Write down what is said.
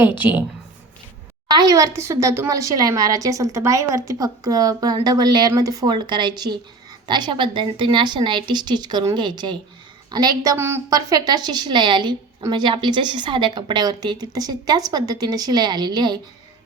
घ्यायची. बाहीवरती सुद्धा तुम्हाला शिलाई मारायची असेल तर बाहीवरती फक्त डबल लेअरमध्ये फोल्ड करायची. तर अशा पद्धतीने अशा नाईटी स्टिच करून घ्यायची आहे आणि एकदम परफेक्ट अशी शिलाई आली, म्हणजे आपली जशी साध्या कपड्यावरती येते तशी त्याच पद्धतीने शिलाई आलेली आहे.